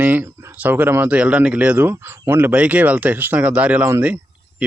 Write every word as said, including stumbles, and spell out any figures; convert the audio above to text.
సౌకర్యం అయితే వెళ్ళడానికి లేదు. ఓన్లీ బైకే వెళ్తాయి. చూస్తున్నారు కదా దారి ఎలా ఉంది.